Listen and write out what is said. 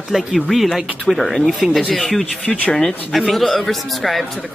Like you really like Twitter and you think there's a huge future in it. I'm a little oversubscribed to the